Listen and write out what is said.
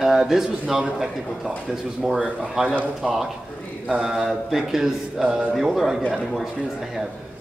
This was not a technical talk. This was more a high-level talk because the older I get, the more experience I have.